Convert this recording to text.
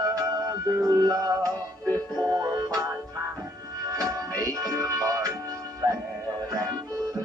Another love before my time. Make your heart sad and